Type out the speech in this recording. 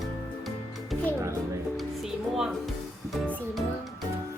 สี ตามเลย สีม่วง สีม่วง